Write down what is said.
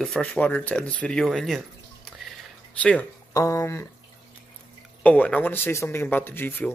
The fresh water to end this video, and yeah. So yeah, oh, and I want to say something about the GFuel.